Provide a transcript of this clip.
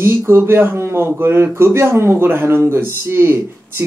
비급여 항목을 급여 항목으로 하는 것이.